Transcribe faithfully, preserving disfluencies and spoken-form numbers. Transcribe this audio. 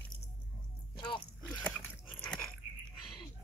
ឈប់។